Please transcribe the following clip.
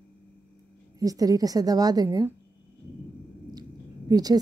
इस तरीके से दबा देंगे। पीछे।